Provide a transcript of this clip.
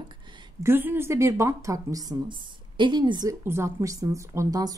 Gözünüzde bir bant takmışsınız. Elinizi uzatmışsınız. Ondan